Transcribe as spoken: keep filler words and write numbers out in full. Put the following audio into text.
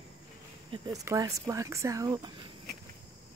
Got those glass blocks out.